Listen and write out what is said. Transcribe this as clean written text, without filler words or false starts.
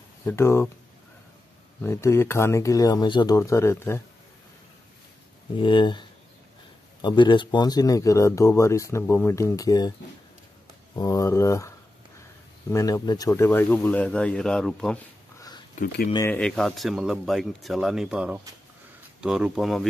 ये तो नहीं तो ये खाने के लिए हमेशा दौड़ता रहता है। ये अभी रिस्पॉन्स ही नहीं कर रहा, 2 बार इसने वोमिटिंग किया है। और मैंने अपने छोटे भाई को बुलाया था, ये रहा रूपम, क्योंकि मैं एक हाथ से मतलब बाइक चला नहीं पा रहा हूँ। तो रूपम अभी।